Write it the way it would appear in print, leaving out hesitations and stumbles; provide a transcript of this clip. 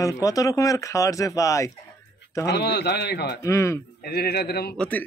কত রকমের খাবার যে পাই তখন। দামি দামি খাবার। এদের এটা। অতি।